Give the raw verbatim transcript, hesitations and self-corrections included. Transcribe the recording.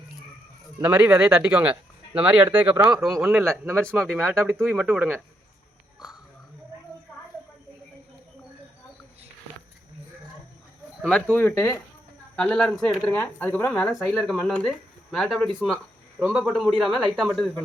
இந்த மாதிரி விதையை தட்டிக்கோங்க. இந்த மாதிரி எடுத்ததுக்கப்புறம் ஒன்றும் இல்லை, இந்த மாதிரி சும்மா அப்படி மேல்ட்டா அப்படி தூவி மட்டும் விடுங்க. இந்த மாதிரி தூவி விட்டு கல்லெல்லாம் இருந்துச்சுன்னா எடுத்துருங்க. அதுக்கப்புறம் மேலே சைடில் இருக்க மண்ணை வந்து மேல்ட்டா அப்படி சும்மா ரொம்ப போட்டு முடியாமல் லைட்டாக மட்டும் இது பண்ணுங்க.